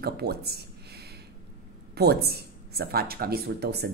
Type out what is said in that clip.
Că poți. Poți să faci ca visul tău să